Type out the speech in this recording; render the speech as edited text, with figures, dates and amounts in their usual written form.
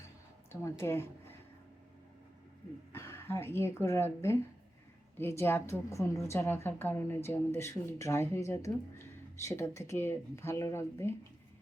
তোমাকে ইয়ে করে রাখবে। এই যে এতক্ষণ রোজা রাখার কারণে যে আমাদের শরীর ড্রাই হয়ে যেত, সেটা থেকে ভালো রাখবে।